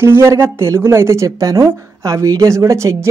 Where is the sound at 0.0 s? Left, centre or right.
Right.